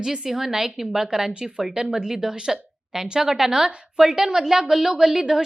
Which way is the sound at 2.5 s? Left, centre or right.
Centre.